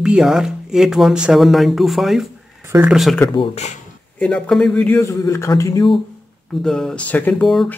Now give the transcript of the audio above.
EBR817925 filter circuit boards. In upcoming videos, we will continue to the second board.